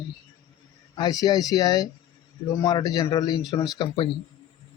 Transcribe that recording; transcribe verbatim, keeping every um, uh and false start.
I C I C I Lombard General Insurance Company.